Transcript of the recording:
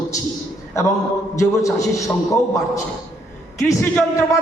করছি এবং জৈব চাষির সংখ্যাও বাড়ছে। কৃষি যন্ত্রপাতি।